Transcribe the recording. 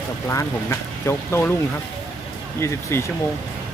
กับร้านผมนะ โจ๊กโต้รุ่งครับ 24 ชั่วโมง